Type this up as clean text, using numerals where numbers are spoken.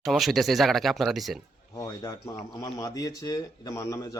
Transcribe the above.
সমস্যা হইতেছে, এই জায়গাটাকে আপনারা দিছেন? হয়, এটা আমার মা দিয়েছে, এটা মার নামে।